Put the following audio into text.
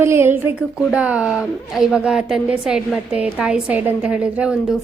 ಅಲ್ಲಿ ಎಲ್ರಿಗೂ ಕೂಡ ಇವಾಗ ತಂದೆ ಸೈಡ್ ಮತ್ತು ತಾಯಿ ಸೈಡ್ ಅಂತ ಹೇಳಿದರೆ ಒಂದು.